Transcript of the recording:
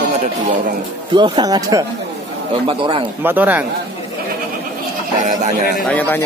Ada dua orang. Dua orang ada. Empat orang. Empat orang. Tanya-tanya. Tanya-tanya.